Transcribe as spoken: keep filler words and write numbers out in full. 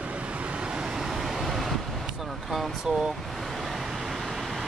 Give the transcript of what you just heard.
Center console.